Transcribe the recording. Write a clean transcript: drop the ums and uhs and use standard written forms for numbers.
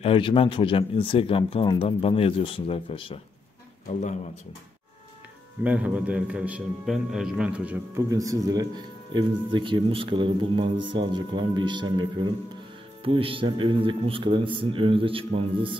Ercüment Hocam Instagram kanalından bana yazıyorsunuz arkadaşlar. Allah'a emanet olun. Merhaba değerli kardeşlerim, ben Ercüment Hoca. Bugün sizlere evinizdeki muskaları bulmanızı sağlayacak olan bir işlem yapıyorum. Bu işlem evinizdeki muskaların sizin önünüze çıkmanızı